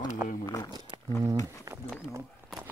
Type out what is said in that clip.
Holiday and we don't know.